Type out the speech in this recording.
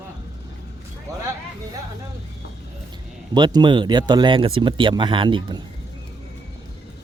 เบิดมื้อ เดี๋ยวตอนแลงก็สิมาเตรียมอาหารอีกบัด